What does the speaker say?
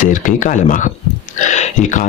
சேர்க்கை காலமாகும்.